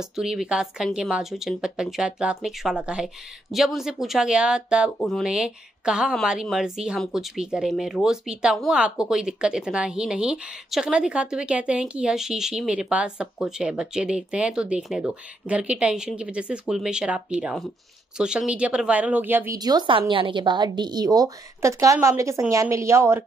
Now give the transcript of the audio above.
मस्तूरी विकासखंड के माझो जनपद पंचायत प्राथमिक शाला का है। जब उनसे पूछा गया तब उन्होंने कहा, हमारी मर्जी, हम कुछ भी करें, मैं रोज पीता हूँ, आपको कोई दिक्कत? इतना ही नहीं, चकना दिखाते हुए कहते हैं कि यह शीशी मेरे पास सब कुछ है, बच्चे देखते हैं तो देखने दो, घर की टेंशन की वजह से स्कूल में शराब पी रहा हूँ। सोशल मीडिया पर वायरल हो गया वीडियो सामने आने के बाद डीईओ तत्काल मामले के संज्ञान में लिया और।